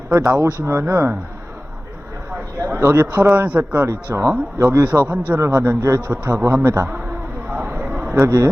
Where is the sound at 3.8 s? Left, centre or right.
Right.